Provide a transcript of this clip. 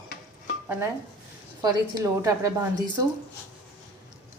અને ફરીથી લોટ આપણે બાંધીશું.